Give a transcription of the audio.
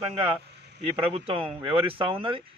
ఈ ప్రభుత్వం వ్యవహరిస్తూ ఉన్నది.